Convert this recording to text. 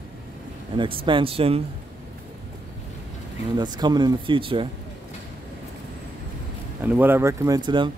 and expansion, and that's coming in the future. And what I recommend to them,